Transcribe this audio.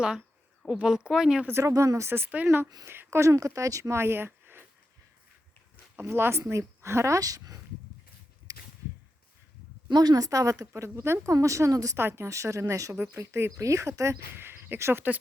У балконів зроблено все стильно. Кожен котедж має власний гараж. Можна ставити перед будинком машину достатньо ширини, щоб пройти і проїхати. Якщо хтось